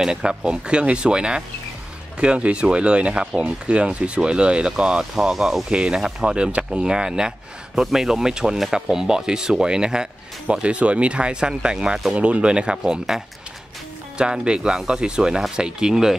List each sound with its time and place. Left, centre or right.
0.0 s speech: centre
5.7 s speech: centre